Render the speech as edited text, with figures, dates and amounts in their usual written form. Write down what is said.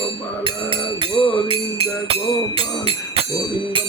Gopala Govinda Gopala Govinda.